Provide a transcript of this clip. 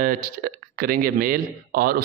करेंगे मेल और।